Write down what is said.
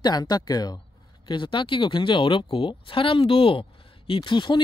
안 닦여요. 그래서 닦기가 굉장히 어렵고, 사람도 이 두 손이